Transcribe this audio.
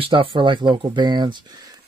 Stuff for like local bands.